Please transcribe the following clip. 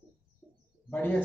बढ़िया।